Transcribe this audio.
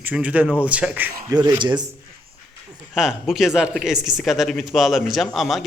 Üçüncüde ne olacak göreceğiz. Ha, bu kez artık eskisi kadar ümit bağlamayacağım ama.